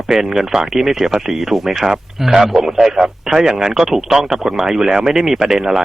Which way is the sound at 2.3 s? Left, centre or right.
Centre.